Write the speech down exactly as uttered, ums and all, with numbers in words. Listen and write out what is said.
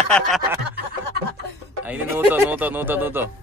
അതിന് നൂത്തോ നൂത്തോ നൂത്തോ നൂത്തോ.